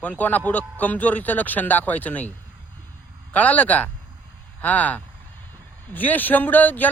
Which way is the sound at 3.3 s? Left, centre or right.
Left.